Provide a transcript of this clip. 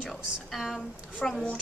From water.